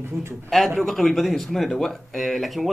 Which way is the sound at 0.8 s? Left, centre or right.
Centre.